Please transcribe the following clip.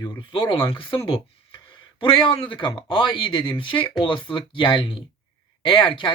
Diyoruz. Zor olan kısım bu. Burayı anladık ama AI dediğimiz şey olasılık genliği. Eğer